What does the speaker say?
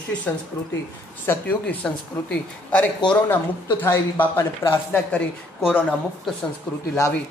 સંસ્કૃતિ, સતયુગી સંસ્કૃતિ. અરે કોરોના મુક્ત થાય એવી બાપાને પ્રાર્થના કરી, કોરોના મુક્ત સંસ્કૃતિ લાવી.